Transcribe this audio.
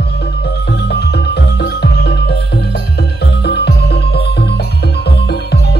(no speech)